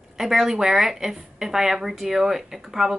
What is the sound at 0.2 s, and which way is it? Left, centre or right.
A woman's voice, centre.